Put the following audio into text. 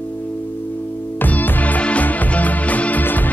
(no speech)